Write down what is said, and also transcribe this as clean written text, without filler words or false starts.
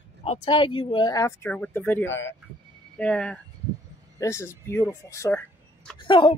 I'll tag you after with the video. All right. Yeah. This is beautiful, sir. Oh.